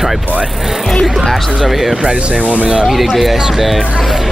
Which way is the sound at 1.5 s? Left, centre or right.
Centre.